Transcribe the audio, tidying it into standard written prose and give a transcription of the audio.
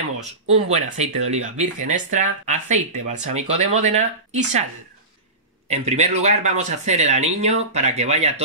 Un buen aceite de oliva virgen extra, aceite balsámico de Módena y sal. En primer lugar vamos a hacer el aliño para que vaya